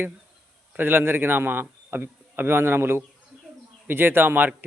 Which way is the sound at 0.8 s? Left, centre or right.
Right.